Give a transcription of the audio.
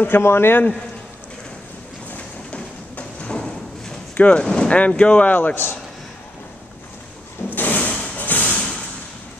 Come on in. Good. And go, Alex.